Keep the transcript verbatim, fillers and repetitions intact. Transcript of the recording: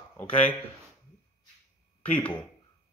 Okay? People.